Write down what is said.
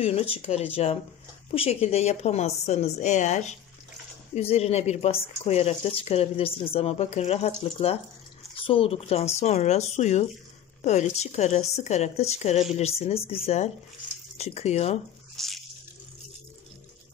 Suyunu çıkaracağım. Bu şekilde yapamazsanız eğer üzerine bir baskı koyarak da çıkarabilirsiniz ama bakın rahatlıkla soğuduktan sonra suyu böyle sıkarak da çıkarabilirsiniz. Güzel çıkıyor.